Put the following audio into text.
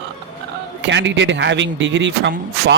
Candidate having degree from